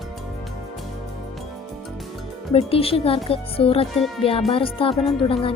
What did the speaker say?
ബ്രിട്ടീഷുകാർക്ക് സൂറത്തിൽ വ്യാപാരസ്ഥാപനം തുടങ്ങാൻ